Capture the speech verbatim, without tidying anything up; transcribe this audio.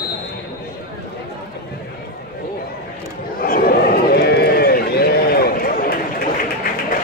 Bien, bien.